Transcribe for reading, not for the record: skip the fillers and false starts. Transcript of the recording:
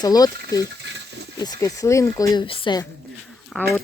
Солодкий, із кислинкою, все. А от